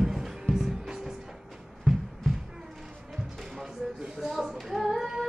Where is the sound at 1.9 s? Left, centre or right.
Left.